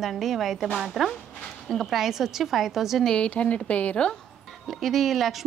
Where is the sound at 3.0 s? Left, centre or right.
Centre.